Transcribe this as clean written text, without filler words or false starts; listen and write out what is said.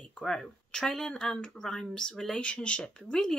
Grow. Traylin and Rhyme's relationship really